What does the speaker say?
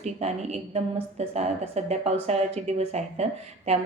आणि एकदम मस्त. आता सध्या पावसाळ्याचे दिवस आहेत, त्यामुळे.